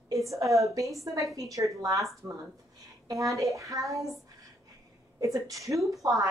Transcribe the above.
It's a base that I featured last month, and it's a 2-ply.